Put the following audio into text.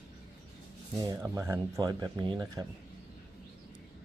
นี่เอามาหั่นฝอยแบบนี้นะครับ